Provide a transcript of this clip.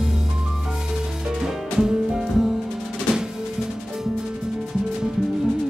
(no speech)